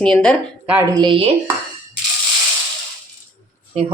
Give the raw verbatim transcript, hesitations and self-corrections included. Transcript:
અંદર કાઢી લઈએ.